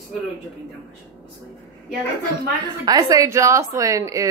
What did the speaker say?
It's literally dripping down my sleeve. Yeah, that's mine is like. I say Jocelyn